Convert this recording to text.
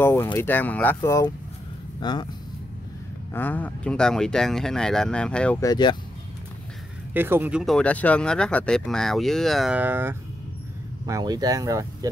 Khô ngụy trang bằng lá khô. Đó. Đó, chúng ta ngụy trang như thế này là anh em thấy ok chưa? Cái khung chúng tôi đã sơn nó rất là tiệp màu với màu ngụy trang rồi.